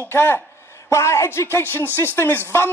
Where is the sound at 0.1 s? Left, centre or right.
Left.